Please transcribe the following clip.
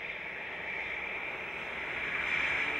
(no speech)